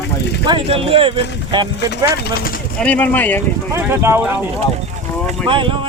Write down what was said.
ไม่จะเลื่อยเป็นแผ่นเป็นแว่นมัน อันนี้มันไม่อย่างนี้ ไม่สะเดาแล้วนี่ อ๋อ ไม่แล้ว.